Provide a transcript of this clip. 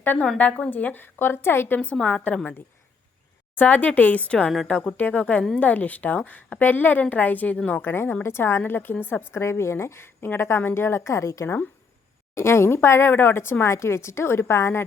പെട്ടെന്ന് ഉണ്ടാക്കുകയും ചെയ്യാം. കുറച്ച് ഐറ്റംസ് മാത്രം മതി. സാധ്യ ടേസ്റ്റുമാണ് കേട്ടോ. കുട്ടികൾക്കൊക്കെ എന്തായാലും ഇഷ്ടമാവും. അപ്പോൾ എല്ലാവരും ട്രൈ ചെയ്ത് നോക്കണേ. നമ്മുടെ ചാനലൊക്കെ ഒന്ന് സബ്സ്ക്രൈബ് ചെയ്യണേ. നിങ്ങളുടെ കമൻറ്റുകളൊക്കെ അറിയിക്കണം. ഞാൻ ഇനി പഴം ഇവിടെ ഉടച്ച് മാറ്റി വെച്ചിട്ട് ഒരു പാൻ.